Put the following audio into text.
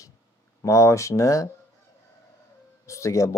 Maoshni ustiga.